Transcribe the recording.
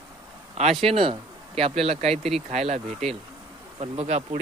आशेनं की आपल्याला काहीतरी खायला भेटेल. पण बघा पुढे.